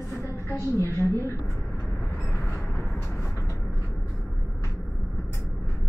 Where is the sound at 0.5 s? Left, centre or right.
Left.